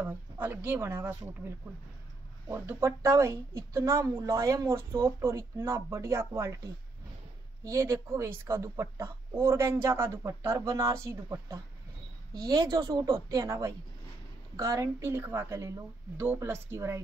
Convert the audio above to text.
भाई, अलग ही बनेगा सूट बिल्कुल। और दुपट्टा भाई इतना मुलायम और सॉफ्ट और इतना बढ़िया क्वालिटी। ये देखो भाई इसका दुपट्टा, ऑर्गेंजा का दुपट्टा और बनारसी दुपट्टा। ये जो सूट होते हैं ना भाई, गारंटी लिखवा के ले लो, 2+ की वैरायटी।